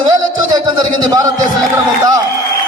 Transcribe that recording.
వేలు ఎక్కువ చేయడం జరిగింది. భారతదేశం ఎక్కడ ఉందా?